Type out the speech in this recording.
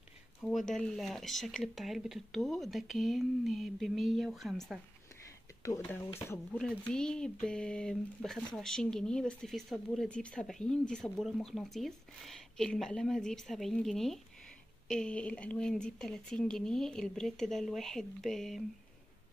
هو ده الشكل بتاع علبة الطوق ده، كان ب105 الطوق ده. والسبورة دي ب25 جنيه، بس في السبورة دي ب70، دي سبورة مغناطيس. المقلمة دي ب70 جنيه. الألوان دي ب30 جنيه. البريت ده الواحد.